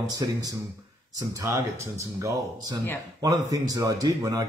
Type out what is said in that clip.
On setting some targets and some goals. And one of the things that I did when I